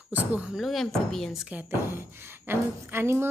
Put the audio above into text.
उसको हम लोग एम्फीबियंस कहते हैं। एनिमल।